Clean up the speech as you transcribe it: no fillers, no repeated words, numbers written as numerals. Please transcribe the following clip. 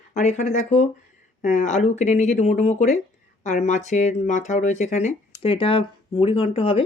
আর এখানে দেখো আলু কেটে নিয়েছি ডুমো ডুমো করে, আর মাছের মাথাও রয়েছে এখানে। তো এটা মুড়িঘণ্ট হবে।